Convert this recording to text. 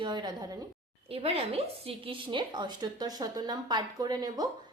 জয় রাধারানী। এবার আমি শ্রীকৃষ্ণের অষ্টোত্তর শতনাম পাঠ করে নেব।